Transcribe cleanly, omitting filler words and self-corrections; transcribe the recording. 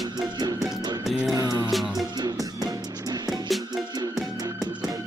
Yeah.